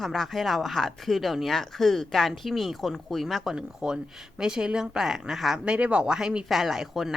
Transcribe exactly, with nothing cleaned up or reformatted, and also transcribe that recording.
ความรักให้เราอะค่ะ คือเดี๋ยวนี้คือการที่มีคนคุยมากกว่าหนึ่งคน ไม่ใช่เรื่องแปลกนะคะ ไม่ได้บอกว่าให้มีแฟนหลายคนนะ